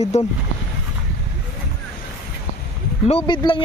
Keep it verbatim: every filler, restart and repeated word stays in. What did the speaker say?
Doon. Lubid lang.